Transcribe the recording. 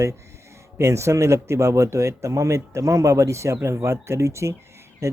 પેન્શનને લગતી બાબતો હોય, તમામે તમામ બાબત વિશે આપણે વાત કરવી છે.